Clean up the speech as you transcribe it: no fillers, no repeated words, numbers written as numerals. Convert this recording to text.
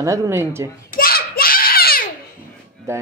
ना तूने नीचे।